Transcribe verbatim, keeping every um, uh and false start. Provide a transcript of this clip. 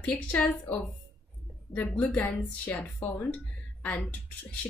Pictures of the glue guns she had found, and she.